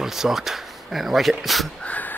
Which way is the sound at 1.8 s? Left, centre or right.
Left.